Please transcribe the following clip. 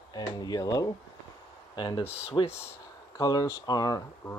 and yellow, and the Swiss colors are